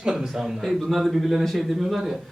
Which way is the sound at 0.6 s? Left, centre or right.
Centre.